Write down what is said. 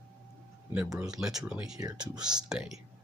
Nibiru is literally here to stay.